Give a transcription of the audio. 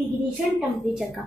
Ignition temperature का।